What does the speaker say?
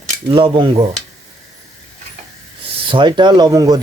লবঙ্গ, 6টা লবঙ্গ।